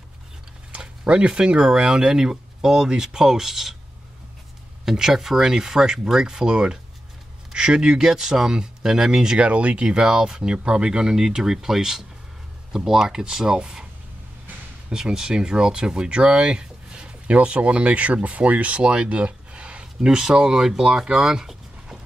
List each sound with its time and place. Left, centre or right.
1.0 s speech: right
1.9 s speech: right
4.8 s speech: centre
8.1 s speech: centre
9.4 s speech: right
9.8 s speech: right
14.9 s speech: right
17.3 s speech: right
18.8 s speech: right
19.0 s a sound: right
20.2 s speech: right